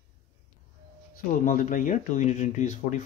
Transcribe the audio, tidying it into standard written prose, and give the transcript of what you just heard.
So we'll multiply here, 2 into 22 is 44.